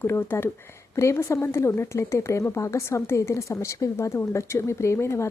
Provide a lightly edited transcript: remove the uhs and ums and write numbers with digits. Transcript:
గురవుతారు. ప్రేమ సంబంధాలు ఉన్నట్లయితే ప్రేమ భాగస్వామితో ఏదైనా సమస్యపై వివాదం ఉండొచ్చు. మీ ప్రేమైన వారు.